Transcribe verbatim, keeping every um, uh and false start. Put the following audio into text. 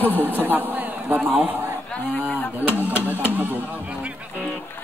ครับผมสำหรับบัตรเหมาอ่าเดี๋ยวลงกันก่อนแล้วกันครับผม